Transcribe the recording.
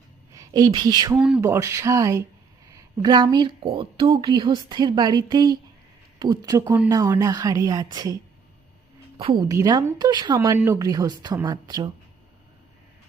এই ভীষণ বর্ষায় গ্রামের কত গৃহস্থের বাড়িতেই পুত্রকন্যা অনাহারে আছে। ক্ষুদিরাম তো সামান্য গৃহস্থ মাত্র।